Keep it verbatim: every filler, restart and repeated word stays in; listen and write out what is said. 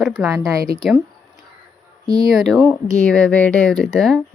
Plant ആയിരിക്കും. ഈ ഒരു ഗീവ് എവേയുടെ ഒരു ഇത്.